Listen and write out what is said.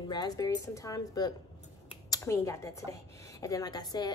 Raspberries sometimes, but we ain't got that today. And then, like I said,